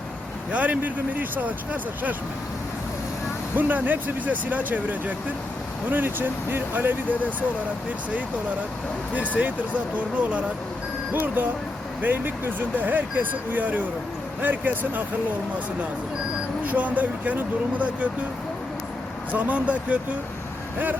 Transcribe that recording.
Yarın bir gün bir iç savaş çıkarsa şaşmayın. Bunların hepsi bize silah çevirecektir. Bunun için bir Alevi dedesi olarak, bir Seyit olarak, bir Seyit Rıza torunu olarak burada Beylikdüzü'nde herkesi uyarıyorum. Herkesin akıllı olması lazım. Şu anda ülkenin durumu da kötü, zaman da kötü. Her